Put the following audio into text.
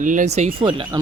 സേഫും അല്ല.